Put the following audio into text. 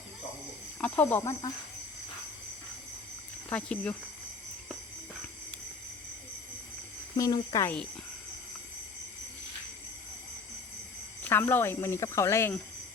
เอาโทรบอกมันอ่ะ ถ่ายคลิปอยู่ เมนูไก่300มื้อนี้กับข้าวแลง